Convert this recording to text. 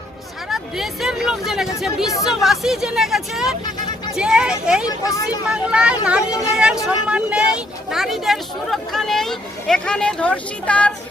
সারা দেশের লোক জেনে গেছে, বিশ্ববাসী জেনে গেছে যে এই পশ্চিমবাংলায় নারীদের সম্মান নেই, নারীদের সুরক্ষা নেই, এখানে ধর্ষিতার।